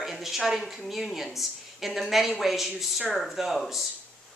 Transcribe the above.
In the shut-in communions, in the many ways you serve those.